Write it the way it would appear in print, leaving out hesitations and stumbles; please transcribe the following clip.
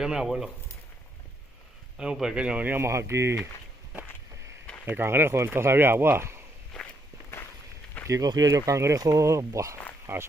Mi abuelo. Era muy pequeño, veníamos aquí de cangrejo, entonces había agua. Aquí he cogido yo cangrejo, buah, a.